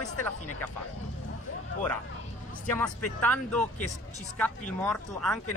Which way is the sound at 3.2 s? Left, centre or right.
Centre.